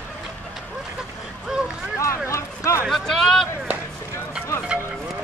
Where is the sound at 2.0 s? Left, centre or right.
Left.